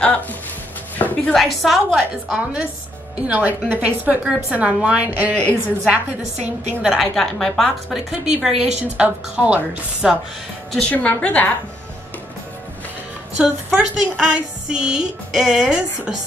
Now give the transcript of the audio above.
Up because I saw what is on this, you know, like in the Facebook groups and online, and it is exactly the same thing that I got in my box, but it could be variations of colors. So just remember that. So the first thing I see is